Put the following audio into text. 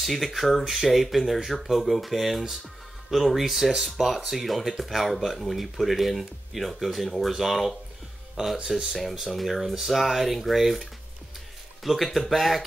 See the curved shape, and there's your pogo pins. Little recessed spot so you don't hit the power button when you put it in. You know, it goes in horizontal. It says Samsung there on the side, engraved. Look at the back.